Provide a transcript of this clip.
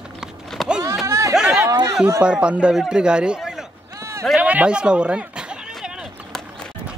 Keeper பந்தை விட்டுருக்காரு. பைஸில் ஒரு ரன்.